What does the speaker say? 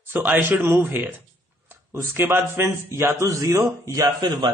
So I should move here. उसके बाद friends या तो 0 या फिर 1।